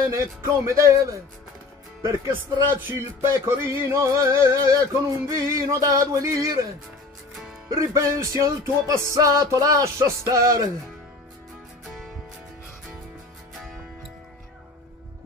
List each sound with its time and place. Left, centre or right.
0.1 s music: right
2.7 s music: right
7.7 s music: right